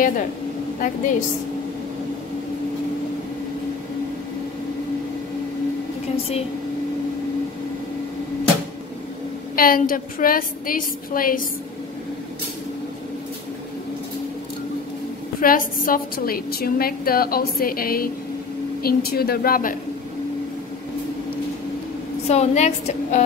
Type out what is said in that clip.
Together, like this. You can see. And press this place. Press softly to make the OCA into the rubber. So next,